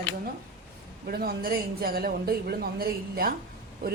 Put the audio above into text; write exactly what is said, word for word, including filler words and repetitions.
ഇവിടുന്ന് ഒന്നര ഇഞ്ച് അകലമുണ്ട്, ഇവിടുന്ന് ഒന്നര ഇല്ല. ഒരു.